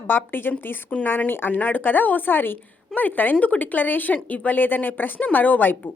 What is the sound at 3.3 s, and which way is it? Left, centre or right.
A woman's voice, left.